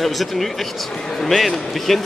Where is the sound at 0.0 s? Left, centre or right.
Centre.